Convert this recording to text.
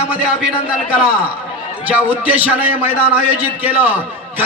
मध्ये अभिनंदन करा. ज्या उद्देशाने हे मैदान आयोजित केलं.